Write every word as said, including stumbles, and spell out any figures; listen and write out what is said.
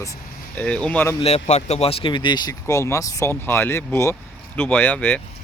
Ee, umarım L Park'ta başka bir değişiklik olmaz. Son hali bu. Dubai'ye ve